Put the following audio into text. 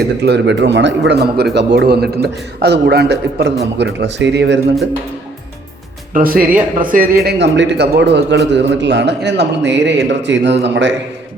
ചെയ്തിട്ടുള്ള ഒരു ബെഡ്റൂമാണ്. ഇവിടെ നമുക്കൊരു കബോർഡ് വന്നിട്ടുണ്ട്. അതുകൂടാണ്ട് ഇപ്പുറത്ത് നമുക്കൊരു ഡ്രസ് ഏരിയ വരുന്നുണ്ട്. ഡ്രസ് ഏരിയയുടെയും കംപ്ലീറ്റ് കബോർഡ് വർക്കുകൾ തീർന്നിട്ടുള്ളതാണ്. ഇനി നമ്മൾ നേരെ എന്റർ ചെയ്യുന്നത് നമ്മുടെ